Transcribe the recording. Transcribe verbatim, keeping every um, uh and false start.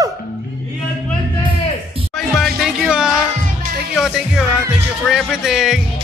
Ian Fuentes! Bye bye. Thank you ah. Thank you, thank you ah. Thank you for everything.